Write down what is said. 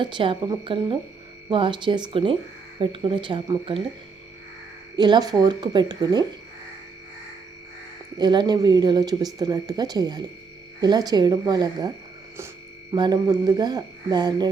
చేప ముక్కలను వాష్ చేసుకుని పెట్టుకున్న చేప ముక్కల్ని ఇలా ఫోర్క్ పెట్టుకుని ఇలా నేను వీడియోలో చూపిస్తున్నట్టుగా చేయాలి. ఇలా చేయడం మూలంగా మనం ముందుగా మ్యారినేట్.